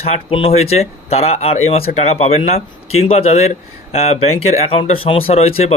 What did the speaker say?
60 পূর্ণ হয়েছে তারা আর এই মাসে টাকা পাবেন না, কিংবা যাদের ব্যাংকের অ্যাকাউন্টের সমস্যা রয়েছে বা